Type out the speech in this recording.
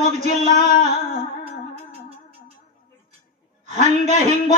ಜಿಲ್ಲಾ ಹಂಗ ಹಿಂಗ.